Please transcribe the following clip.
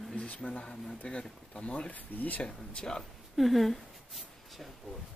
Ja siis me läheme tegelikult Amalfi ise on seal. Sealpool.